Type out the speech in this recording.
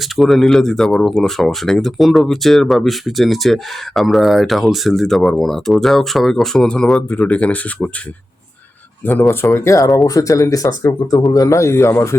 করে নিলেও দিতে পারবো, কোনো সমস্যা নেই। কিন্তু 15 পিসের বা 20 পিসের নিচে আমরা এটা হোলসেল দিতে পারবো না। তো যাই হোক, সবাইকে অসংখ্য ধন্যবাদ। ভিডিওটি এখানে শেষ করছি। ধন্যবাদ সবাইকে। আর অবশ্যই চ্যানেলটি সাবস্ক্রাইব করতে ভুলবেন না। এই আমার।